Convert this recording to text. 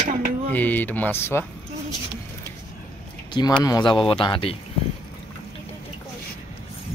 এইটো মাছ চোৱা, কিমান মজা পাব তাহাঁতি।